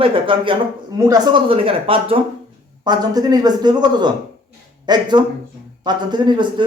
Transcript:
/5, কারণ কি আমরা মোট আছে কতজন এখানে? পাঁচজন। পাঁচজন থেকে নির্বাচিত হইব কতজন? একজন। পাঁচজন থেকে নির্বাচিত।